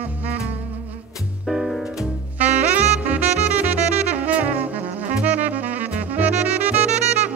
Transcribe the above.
(no speech)